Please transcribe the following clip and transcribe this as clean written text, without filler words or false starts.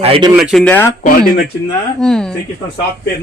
Item నచ్చిందా? Quality నచ్చిందా? Srikrishna shop పేరు.